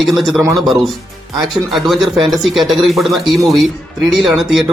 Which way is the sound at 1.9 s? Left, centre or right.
Centre.